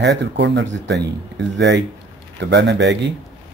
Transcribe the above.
ال corners التانيين. إزاي؟ طب أنا باجي.